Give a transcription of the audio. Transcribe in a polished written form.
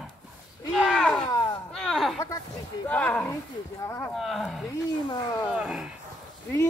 Prima. Pack, pack, richtig, pack, richtig, ja. Prima. Prima.